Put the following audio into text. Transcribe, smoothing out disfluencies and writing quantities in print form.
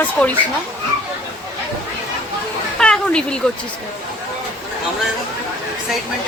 করিস না, আর এখন রিফিল করছিস কেন? আমরা এখন এক্সাইটমেন্ট।